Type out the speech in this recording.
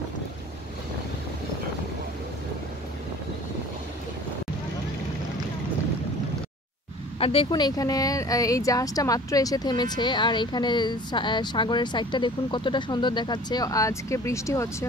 আর দেখুন এখানে এই জাহাজটা মাত্র এসে থেমেছে। আর এখানে সাগরের সাইডটা দেখুন কতটা সুন্দর দেখাচ্ছে। আজকে বৃষ্টি হচ্ছে।